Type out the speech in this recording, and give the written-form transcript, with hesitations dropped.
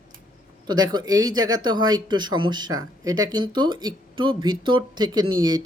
তো দেখো এই জায়গাতে হয় একটু সমস্যা, এটা কিন্তু একটু ভিতর থেকে নিয়ে।